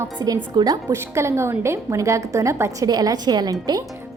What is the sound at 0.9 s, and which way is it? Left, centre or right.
A woman's voice, right.